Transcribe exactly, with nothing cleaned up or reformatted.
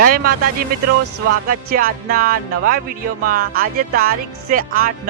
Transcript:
જય માતાજી મિત્રો, સ્વાગત છે આજના નવા વિડીયોમાં. આજે તારીખ છે આઠ.